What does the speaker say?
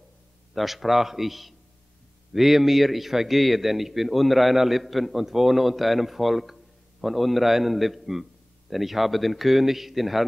Da sprach ich: Wehe mir, ich vergehe, denn ich bin unreiner Lippen und wohne unter einem Volk von unreinen Lippen. Denn ich habe den König, den Herrn.